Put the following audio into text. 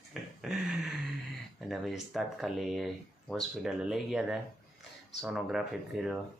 અને પછી તાત્કાલિક હોસ્પિટલે લઈ ગયા હતા, સોનોગ્રાફી કર્યો.